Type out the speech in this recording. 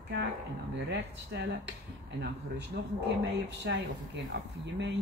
Kaak en dan weer recht stellen. En dan gerust nog een keer mee opzij of een keer een appuyement.